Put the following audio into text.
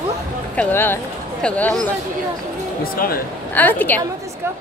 Kødder du, eller? Kødder du? Hvor skal vi? Jeg vet ikke.